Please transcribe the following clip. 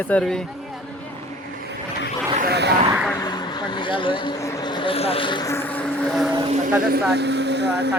सर्व. तर आता आम्ही पण निघालो आहे. सकाळच्या 7.